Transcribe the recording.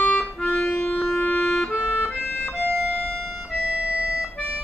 (no speech)